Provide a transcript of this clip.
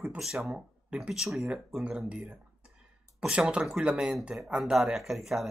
Qui possiamo rimpicciolire o ingrandire. Possiamo tranquillamente andare a caricare.